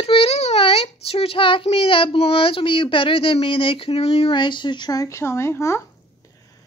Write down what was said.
Really right to attack me that blondes will be better than me and they couldn't really right to try to kill me, huh?